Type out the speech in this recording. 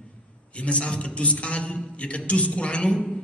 የመጽሐፍ ቅዱስ ቃል የቅዱስ ቁርአኑ።